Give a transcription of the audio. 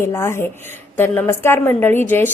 केला आहे. तर नमस्कार मंडळी, जय.